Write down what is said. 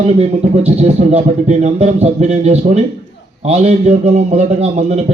మీ ముందుకు వచ్చి చేస్తారు కాబట్టి దీన్ని అందరం సద్వినియోగం చేసుకొని ఆలయం నియోజకవర్గంలో మొదటగా మందన.